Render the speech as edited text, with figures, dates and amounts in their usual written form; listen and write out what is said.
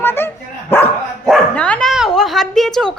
আমাদের? না না, ও হাত দিয়েছে, ও।